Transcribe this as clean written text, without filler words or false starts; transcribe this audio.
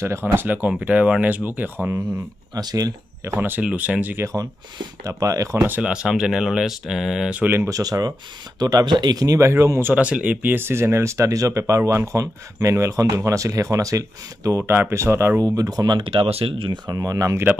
এখন আছিলে computer awareness book, এখন আছিল লুচেণ্ট জিকেখন, তাৰপৰা এখন আছিল আছাম জেনেৰেল নলেজ শৈলেন বৈশ্য ছাৰৰ। তো তাৰপিছত এইখিনিৰ বাহিৰেও মোৰ ওচৰত আছিল APSC general ষ্টাডিজৰ paper ওৱানখন, মেনুৱেলখন যোনখন আছিল সেইখন আছিল। তো তাৰপিছত আৰু দুখনমান কিতাপ আছিল, যোনখন মই নামকেইটা।